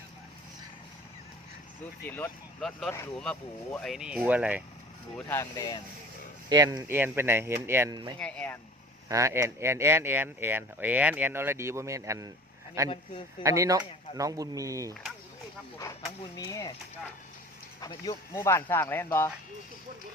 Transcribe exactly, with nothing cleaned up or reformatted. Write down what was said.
ดูสิรถรถรถหรูมาบูไอ้นี่ กูอะไร บูทางแดง แอนแอนไปไหนเห็นแอนไหม นี่ไงแอน ฮะแอนแอนแอนแอนแอนแอนแอนอรดีบ่แม่นอัน อันนี้มันคือคือ อันนี้น้องน้องบุญมี น้องบุญมียุคหมู่บ้านสร้างแล้วบ่